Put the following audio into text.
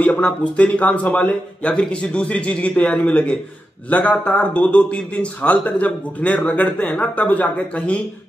अपना पुश्तैनी काम संभाले या फिर किसी दूसरी चीज की तैयारी में लगे। लगातार 2-2, 3-3 साल तक जब घुटने रगड़ते हैं ना, तब जाके कहीं।